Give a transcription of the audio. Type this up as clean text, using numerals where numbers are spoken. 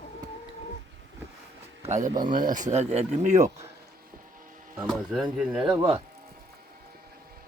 Garibanlara sıra geldi mi yok. Ama zenginlere var.